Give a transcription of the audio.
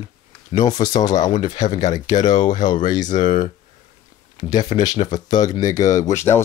Known for songs like I Wonder If Heaven Got a Ghetto, Hellraiser, Definition of a Thug Nigga, which that was